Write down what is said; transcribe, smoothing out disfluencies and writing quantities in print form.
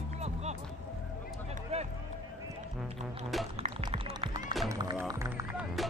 Voilà.